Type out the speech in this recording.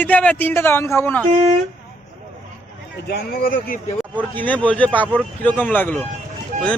দিতে হবে, তিনটে দাও, আমি খাবো না। জন্মগত কি পাপড় কিনে বলছে পাপড় কিরকম লাগলো, বলছে।